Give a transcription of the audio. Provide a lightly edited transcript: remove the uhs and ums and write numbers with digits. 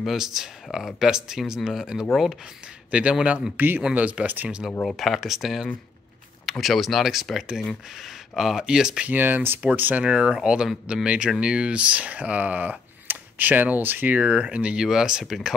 Most best teams in the world. They then went out and beat one of those best teams in the world, Pakistan, which I was not expecting. ESPN, SportsCenter, all the major news channels here in the U.S. have been